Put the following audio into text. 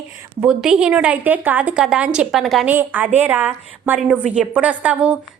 బుద్ధిహీనుడైతే కాదు కదా అని చెప్పాను. కానీ అదేరా, మరి నువ్వు ఎప్పుడు వస్తావు?